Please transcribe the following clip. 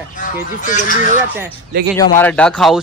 केजेस तो जल्दी हो जाते हैं, लेकिन जो हमारा डक हाउस।